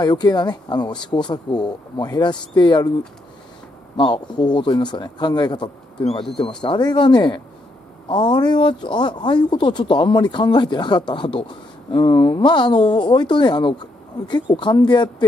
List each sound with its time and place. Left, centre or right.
0.0 s speech: centre
3.9 s speech: centre